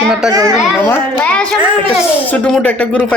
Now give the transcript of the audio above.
কেনার টাকা হইব না মামা, একটা ছোট মোটো একটা গরু।